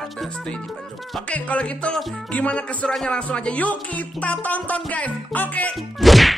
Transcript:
Ada stay di Bandung. Oke, kalau gitu gimana keseruannya, langsung aja yuk kita tonton guys. Oke.